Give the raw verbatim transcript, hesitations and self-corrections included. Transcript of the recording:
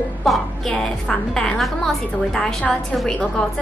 薄嘅粉餅啦。咁我有時就會帶 Charlotte Tilbury 嗰個即係。